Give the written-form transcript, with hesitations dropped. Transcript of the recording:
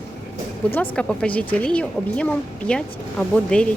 Будь ласка, покажіть олію об'ємом 5 або 9.